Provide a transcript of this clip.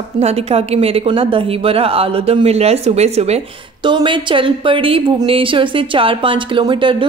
सपना दिखा कि मेरे को ना दही बड़ा आलूदम मिल रहा है सुबह सुबह, तो मैं चल पड़ी भुवनेश्वर से 4-5 किलोमीटर दूर।